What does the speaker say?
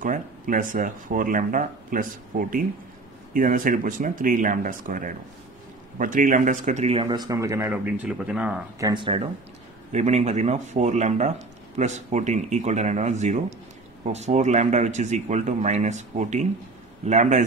Square plus 4 lambda plus 14. இது அந்த side போச்சுன்னா 3 லேம்டா ஸ்கொயர் ஆகிடும். இப்போ 3 lambda square 3 lambda square நம்மளுக்கு என்ன ஆகிடும் அப்படின்னு சொல்லி பார்த்தீங்கன்னா கேன்சல் ஆகிடும். ரிமைனிங் பார்த்தீங்கன்னா 4 lambda plus 14 equal to என்ன? 0. இப்போ 4 lambda which is equal to minus 14 lambda.